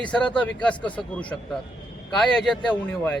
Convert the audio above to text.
परिसराचा विकास कसं करू शकतात, काय याच्यातल्या उणीवा आहेत.